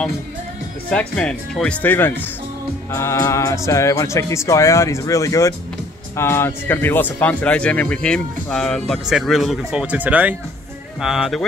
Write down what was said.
The saxman, Troy Stevens. So I want to check this guy out. He's really good. It's going to be lots of fun today, jamming with him. Like I said, really looking forward to today. The